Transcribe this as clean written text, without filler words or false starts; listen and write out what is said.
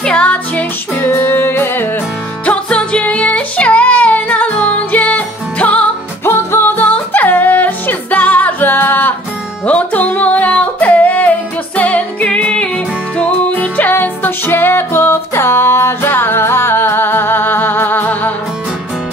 Świat się śmieje. To, co dzieje się na lądzie, to pod wodą też się zdarza. Oto morał tej piosenki, który często się powtarza.